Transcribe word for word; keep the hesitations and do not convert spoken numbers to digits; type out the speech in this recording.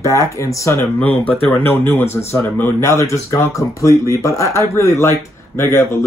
Back in Sun and Moon, but there were no new ones in Sun and Moon. Now they're just gone completely. But I, I really liked Mega Evolution.